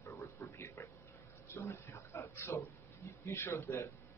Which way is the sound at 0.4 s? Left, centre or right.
Left.